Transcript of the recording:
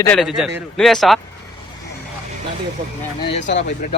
నువ్వు వేస్తావా? నేను చేస్తారా బ్రెడ్.